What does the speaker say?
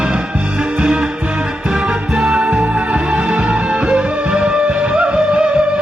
(no speech)